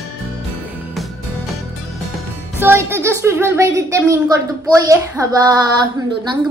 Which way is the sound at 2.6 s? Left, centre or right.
Centre.